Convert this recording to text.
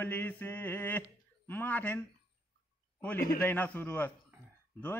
से माठेन कोली दैना सुरुवात।